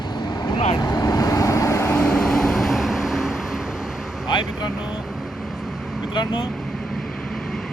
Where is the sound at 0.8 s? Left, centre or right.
Left.